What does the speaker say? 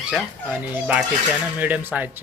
आणि बाकीच्या ना मीडियम साईजच्या.